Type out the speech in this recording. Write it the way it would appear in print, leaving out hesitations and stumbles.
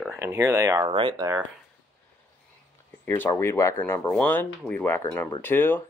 And here they are right there. Here's our Weedwhacker number 1, Weedwhacker number 2.